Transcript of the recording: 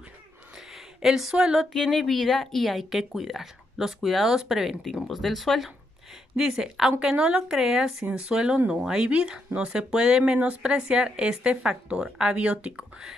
El suelo tiene vida y hay que cuidarlo. Los cuidados preventivos del suelo. Dice, aunque no lo creas, sin suelo no hay vida. No se puede menospreciar este factor abiótico.